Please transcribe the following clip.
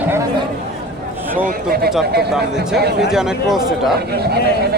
70-75 দাম দিচ্ছে। ফ্রিজিয়ানের ক্রস এটা।